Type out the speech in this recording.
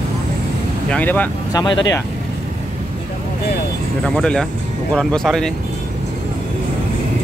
Yang ini Pak, sama ya tadi ya? Beda model. Beda model ya, ukuran besar ini.